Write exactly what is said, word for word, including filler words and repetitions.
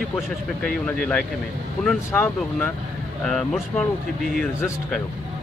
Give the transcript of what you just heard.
ڪوشش پئي ڪئي ان جي علائقي ۾، انهن سان به هن مڙس ماڻهو ٿي بيهي ريزسٽ ڪيو.